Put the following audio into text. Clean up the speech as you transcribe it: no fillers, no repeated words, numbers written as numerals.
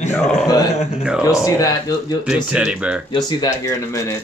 No, no. You'll see that. Big teddy bear. You'll see that here in a minute.